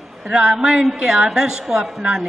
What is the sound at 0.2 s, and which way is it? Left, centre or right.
A woman's voice, centre.